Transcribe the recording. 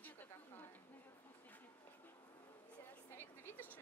Такая. Ты видишь, что?